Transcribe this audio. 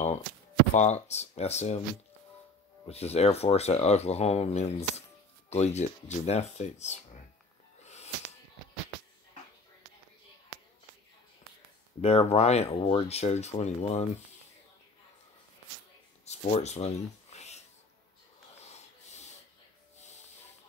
Fox SM, which is Air Force at Oklahoma Men's Collegiate Gymnastics. Bear Bryant Award Show 21. Sports Money.